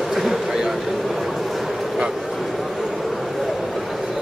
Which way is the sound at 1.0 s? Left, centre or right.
Centre.